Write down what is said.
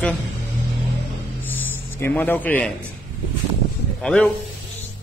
Quem manda é o cliente. Valeu!